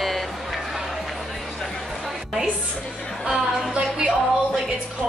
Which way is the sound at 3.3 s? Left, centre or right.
Centre.